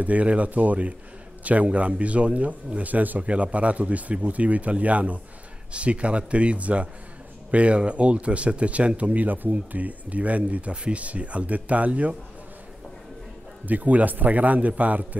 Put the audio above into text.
Dei relatori c'è un gran bisogno, nel senso che l'apparato distributivo italiano si caratterizza per oltre 700.000 punti di vendita fissi al dettaglio, di cui la stragrande parte